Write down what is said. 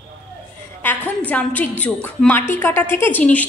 এখন যান্ত্রিক যুগ, মাটি কাটা থেকে জিনিস।